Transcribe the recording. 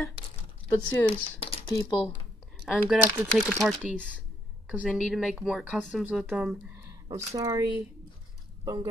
But soon, people, I'm gonna have to take apart these because I need to make more customs with them. I'm sorry, but I'm gonna.